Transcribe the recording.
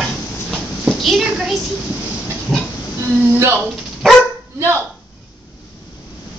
Get her, Gracie. No. No.